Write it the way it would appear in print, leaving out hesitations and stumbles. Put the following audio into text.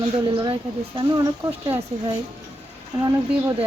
দলিলও রেখে দিচ্ছে। আমি অনেক কষ্টে আছি ভাই, আমি অনেক বিপদে।